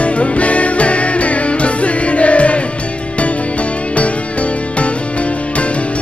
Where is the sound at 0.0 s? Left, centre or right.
Left.